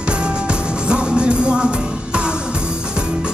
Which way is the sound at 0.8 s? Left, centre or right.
Right.